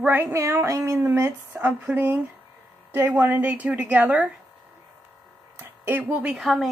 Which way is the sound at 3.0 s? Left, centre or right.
Centre.